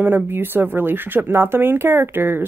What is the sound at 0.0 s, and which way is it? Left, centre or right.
Speech, right.